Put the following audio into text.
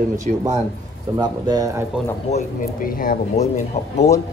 មកជាវបានសម្រាប់ model iPhone 11មាន256មាន64។